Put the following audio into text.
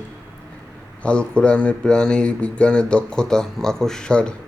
আল কোরআনের প্রাণী বিজ্ঞানের দক্ষতা, মাকড়সার।